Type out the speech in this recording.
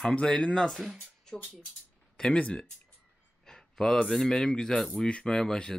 Hamza elin nasıl? Çok iyi. Temiz mi? Valla benim elim güzel, uyuşmaya başladı.